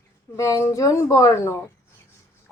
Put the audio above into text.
ব্যঞ্জন বর্ণ।